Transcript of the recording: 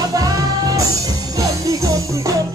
Comme di comme di comme.